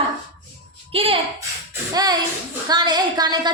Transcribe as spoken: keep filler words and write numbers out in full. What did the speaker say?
কি রে, এই কানে, এই কানে।